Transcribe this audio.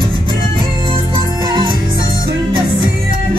Traías las trenzas sueltas y el